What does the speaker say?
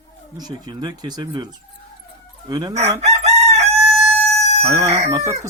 Bu şekilde kesebiliyoruz. Önemli olan hayvanın makat